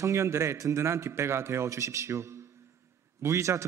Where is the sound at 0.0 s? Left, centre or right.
Right.